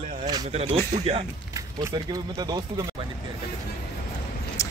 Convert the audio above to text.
मैं तेरा दोस्त हूँ क्या? वो सर के मैं तेरा दोस्त हूँ क्या? मैं।